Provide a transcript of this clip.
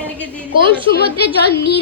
কোন সমুদ্রের জল নীল?